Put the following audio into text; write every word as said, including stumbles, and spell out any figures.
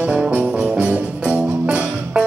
(no speech)